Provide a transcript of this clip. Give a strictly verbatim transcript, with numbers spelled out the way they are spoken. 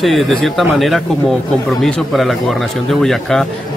De cierta manera, como compromiso para la gobernación de Boyacá.